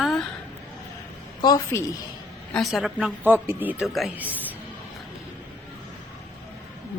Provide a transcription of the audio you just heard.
Coffee. Ah, sarap ng coffee dito, guys.